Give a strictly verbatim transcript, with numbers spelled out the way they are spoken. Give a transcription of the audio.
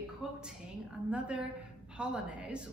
Quoting another Polonaise.